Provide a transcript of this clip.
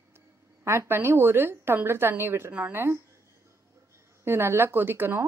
Add பண்ணி ஒரு tumbler தண்ணி விடுறேன் நான். இது நல்லா கொதிக்கணும்.